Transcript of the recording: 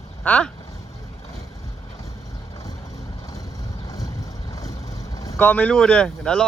ฮะ ก็ไม่รู้เด้เดี๋ยวรอ